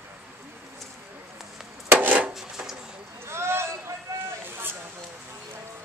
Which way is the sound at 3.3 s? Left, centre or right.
Right.